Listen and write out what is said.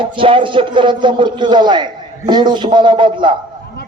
चार शेतकऱ्यांचा मृत्यू झालाय बीड उस्मानाबादला.